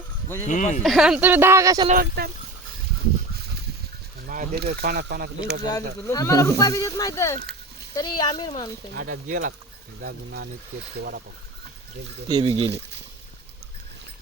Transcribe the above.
आणि तुम्ही 10 कशाला बघता? माझ्या देते 50-50 रुपये. आम्हाला रुपया बी देत नाही तर तरी आमिर माणूस आहे. आता गेला दादू आणि ते वडापाव. ते बी गेले.